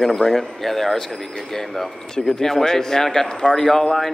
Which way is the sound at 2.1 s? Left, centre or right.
Centre.